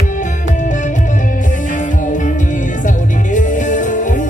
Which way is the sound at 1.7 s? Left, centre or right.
Left.